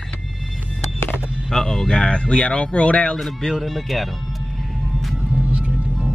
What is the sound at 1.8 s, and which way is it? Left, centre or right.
Speech, left.